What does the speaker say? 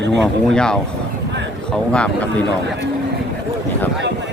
หัวหูยาว เขางามครับพี่น้อง นี่ครับ